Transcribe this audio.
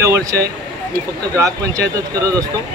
वर्ष आहे, मी फक्त ग्राहक पंचायतच करत असतो.